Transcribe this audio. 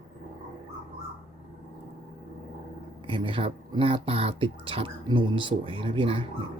เห็นไหมครับ หน้าตาติดชัดนูนสวยนะพี่นะ